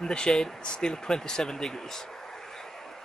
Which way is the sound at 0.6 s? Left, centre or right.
Centre.